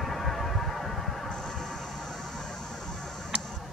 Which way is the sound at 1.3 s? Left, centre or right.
Centre.